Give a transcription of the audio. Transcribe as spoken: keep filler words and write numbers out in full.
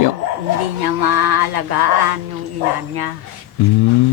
Hindi niya maalagaan yung ina niya. Mm.